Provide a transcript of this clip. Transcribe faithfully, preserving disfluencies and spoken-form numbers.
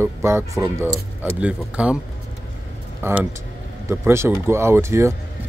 Back from the, I believe, a camp, and the pressure will go out here.